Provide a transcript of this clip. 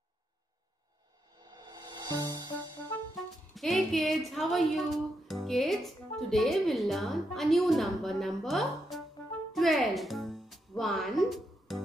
Hey kids, how are you? Kids, today we'll learn a new number, number 12. 1,